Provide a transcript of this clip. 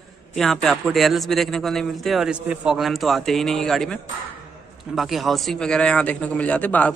यहाँ पे आपको DRLs भी देखने को नहीं मिलते और इस पर फॉग लैम्प तो आते ही नहीं है गाड़ी में। बाकी हाउसिंग वगैरह यहाँ देखने को मिल जाते हैं। बाहर।